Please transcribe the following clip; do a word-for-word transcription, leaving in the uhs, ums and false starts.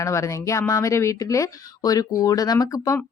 പറഞ്ഞെങ്കിൽ അമ്മാമ്മയുടെ വീട്ടിൽ ഒരു കൂട് നമുക്കിപ്പം.